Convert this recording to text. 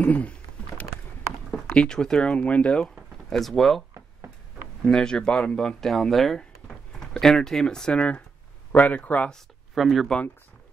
Each with their own window as well. And there's your bottom bunk down there. Entertainment center right across from your bunks.